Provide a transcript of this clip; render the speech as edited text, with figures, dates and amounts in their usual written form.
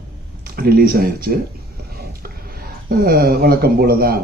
Release ஆயிடுச்சு. வழக்கம் போல தான்.